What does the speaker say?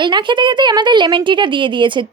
না খেতে খেতেই আমাদের লেমন টিটা দিয়ে দিয়েছে।